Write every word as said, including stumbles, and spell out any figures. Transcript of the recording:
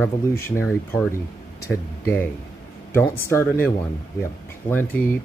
Revolutionary Party today. Don't start a new one. We have plenty.